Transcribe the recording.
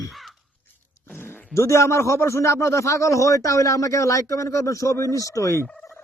যদি আমার খবর শুনে আপনাদের পাগল হয় তাহলে আমাকে লাইক কমেন্ট করবেন সবই নিশ্চয়ই।